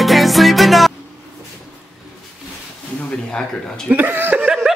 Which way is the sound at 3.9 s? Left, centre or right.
Right.